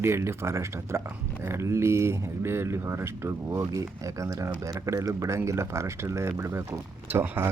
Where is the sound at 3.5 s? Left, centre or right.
Right.